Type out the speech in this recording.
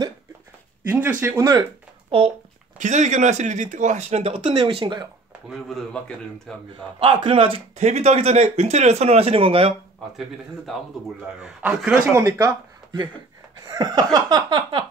윤지욱 씨 오늘 기자회견을 하실 일이 있다고 하시는데 어떤 내용이신가요? 오늘부로 음악계를 은퇴합니다. 아, 그러면 아직 데뷔도 하기 전에 은퇴를 선언하시는 건가요? 아, 데뷔를 했는데 아무도 몰라요. 아, 그러신 겁니까? 예.